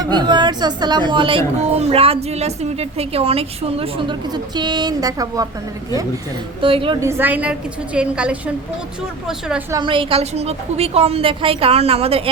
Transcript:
Viewers, আসসালামু আলাইকুম। রাজ jewellers limited থেকে অনেক সুন্দর সুন্দর কিছু চেইন দেখাবো আপনাদেরকে। তো এগুলো ডিজাইনার কিছু চেইন কালেকশন প্রচুর প্রচুর। আসলে আমরা এই কালেকশনগুলো খুবই কম দেখাই, কারণ আমাদের।